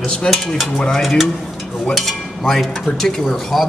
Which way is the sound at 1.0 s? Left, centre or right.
Centre.